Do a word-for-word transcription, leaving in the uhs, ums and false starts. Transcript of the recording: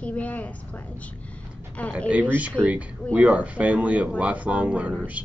P B I S Pledge. At Avery's Creek, we are a family of lifelong learners.